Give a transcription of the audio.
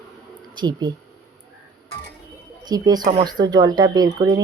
চিপে চিপে সমস্ত জলটা বের করে।